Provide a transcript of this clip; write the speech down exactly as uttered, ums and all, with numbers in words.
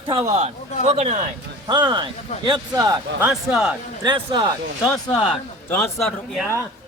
અઠાવન, ઓગણાઠ, સાઠ, એકસઠ, બાસઠ, ત્રેસઠ, ચોસઠ, ચોસઠ રૂપિયા.